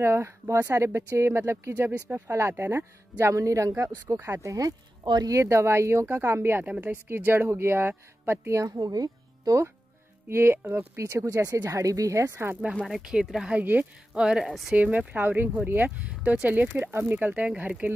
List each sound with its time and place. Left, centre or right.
0.0 s speech: right
5.3 s speech: right
8.7 s speech: right
10.2 s speech: right
11.1 s speech: right
12.8 s speech: centre
13.5 s speech: right
14.1 s speech: centre
14.4 s speech: centre
14.8 s speech: right